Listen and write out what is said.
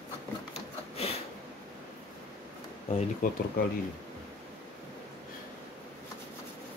Nah, ini kotor kali ini.